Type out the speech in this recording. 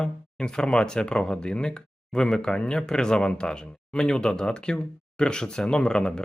Інформація про годинник, вимикання, перезавантаження. Меню додатків. Перше — це номеронабирач.